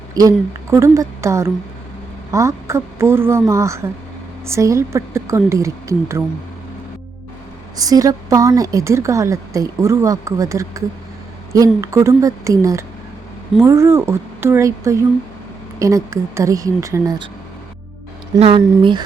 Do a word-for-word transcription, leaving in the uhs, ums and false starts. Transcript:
என் குடும்பத்தாரும் ஆக்கப்பூர்வமாக செயல்பட்டு கொண்டிருக்கின்றோம். சிறப்பான எதிர்காலத்தை உருவாக்குவதற்கு என் குடும்பத்தினர் முழு ஒத்துழைப்பையும் எனக்கு தருகின்றனர். நான் மிக.